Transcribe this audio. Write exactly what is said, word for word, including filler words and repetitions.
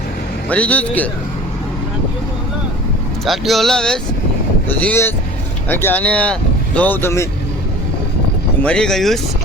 મરી ગયું જ કે ચાટીઓ હલાવેશ તો જીવેશ, કારણ કે આને જોવ તમે, મરી ગયું.